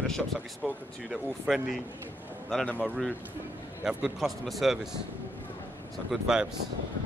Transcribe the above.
The shops that we've spoken to, they're all friendly. None of them are rude. They have good customer service. So good vibes.